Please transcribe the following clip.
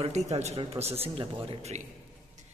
Horticultural Processing Laboratory.